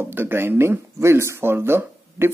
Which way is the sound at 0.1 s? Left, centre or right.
Right.